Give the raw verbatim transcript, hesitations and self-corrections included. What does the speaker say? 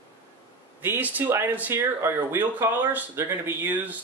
These two items here are your wheel collars. They're going to be used.